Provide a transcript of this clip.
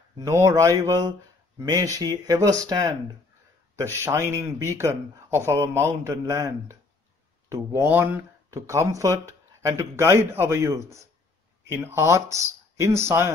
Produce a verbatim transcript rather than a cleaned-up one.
No rival may she ever stand, the shining beacon of our mountain land, to warn, to comfort, and to guide our youth, in arts, in science.